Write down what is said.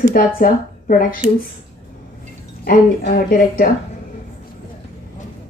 Siddharth sir, productions and director.